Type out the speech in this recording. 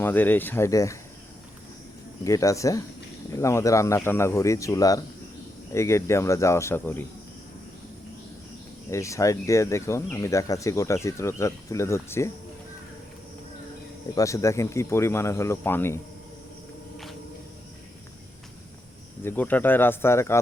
আমাদের এই সাইডে গেট আছে, এগুলো আমাদের রান্না টান্না করি চুলার, এই গেট দিয়ে আমরা যাওয়া আসা করি। এই সাইড দিয়ে দেখুন, আমি দেখাচ্ছি, গোটা চিত্রটা তুলে ধরছি। এই পাশে দেখেন কি পরিমাণের হলো পানি, যে গোটাটাই রাস্তার।